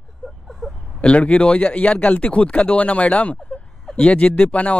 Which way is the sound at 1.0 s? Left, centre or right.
Left.